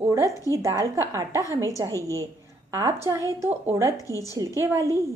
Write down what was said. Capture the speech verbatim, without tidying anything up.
उड़द की दाल का आटा हमें चाहिए। आप चाहें तो उड़द की छिलके वाली।